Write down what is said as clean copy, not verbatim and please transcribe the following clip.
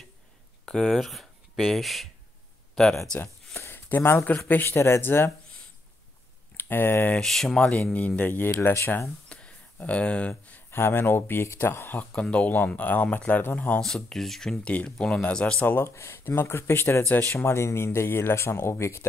45 dərəcə. Deməli, 45 dərəcə şimal enliyində yerləşən həmin obyektə haqqında olan əlamətlərdən hansı düzgün deyil? Bunu nəzər salaq. Deməli, 45 dərəcə şimal enliyində yerləşən obyektdə.